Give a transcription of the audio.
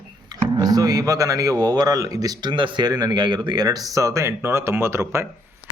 So ಇವಾಗ ನನಗೆ overall ಇದಿಷ್ಟರಿಂದ ಸೇರಿ ನನಗೆ ಆಗಿರೋದು 2890 ರೂಪಾಯಿ.